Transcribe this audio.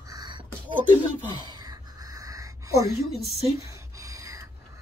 Ate Melba, are you insane?